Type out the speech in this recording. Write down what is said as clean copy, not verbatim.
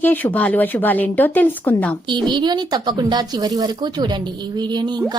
శుభాలు అశుభాలేంటో తెలుసుకుందాం. ఈ వీడియోని తప్పకుండా చివరి వరకు చూడండి. ఈ వీడియోని ఇంకా